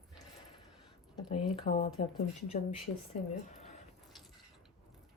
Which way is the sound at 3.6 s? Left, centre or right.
Left.